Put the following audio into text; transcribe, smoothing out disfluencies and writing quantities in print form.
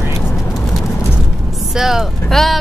So,